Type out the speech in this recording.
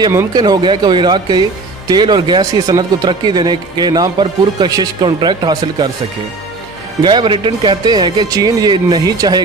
ये मुमकिन हो गया कि वो इराक के तेल और गैस की सनअत को तरक्की देने के नाम पर पुरकशिश कॉन्ट्रैक्ट हासिल कर सके। गाय ब्रिटन कहते हैं कि चीन ये नहीं चाहेगा।